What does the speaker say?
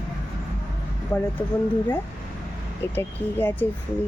বলো তো বন্ধুরা, এটা কি গাছের ফুল?